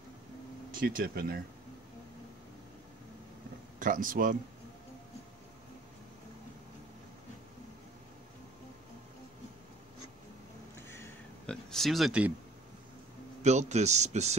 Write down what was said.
Q-tip in there. Cotton swab. It seems like they built this specifically.